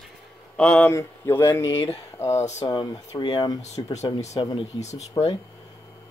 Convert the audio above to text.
You'll then need some 3M Super 77 adhesive spray.